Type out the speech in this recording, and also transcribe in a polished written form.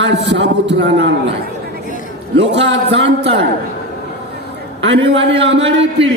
शाबूत राहणार नाही. लोक जाणताय, आने वाली हमारी पीढ़ी.